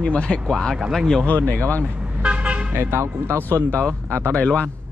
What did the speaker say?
Nhưng mà lại quả cảm giác nhiều hơn này các bác này. Này, táo cũng táo xuân, táo Đài Loan.